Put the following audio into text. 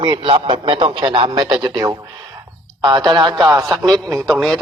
มีดลับแบบไม่ต้องใช้น้ำแม้แต่หยดเดียว อาจารย์อากาสักนิดหนึ่งตรงนี้